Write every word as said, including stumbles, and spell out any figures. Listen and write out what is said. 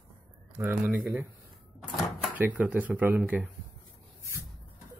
गर्म होने के लिए। चेक करते हैं इसमें प्रॉब्लम क्या है।